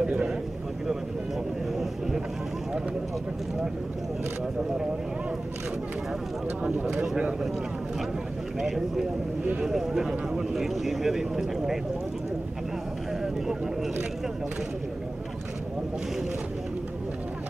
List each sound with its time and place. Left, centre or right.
0.0 s a sound: centre
1.8 s vehicle: centre
6.6 s speech: centre
8.5 s speech: centre